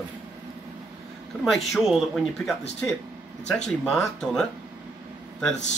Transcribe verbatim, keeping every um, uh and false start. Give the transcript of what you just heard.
Got to make sure that when you pick up this tip, it's actually marked on it that it's